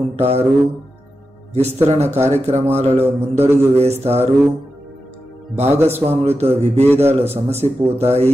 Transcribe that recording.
ఉంటారు. విస్తరణ కార్యక్రమాలలో ముందడుగు వేస్తారు. భాగస్వాములతో విభేదాలు సమసిపోతాయి.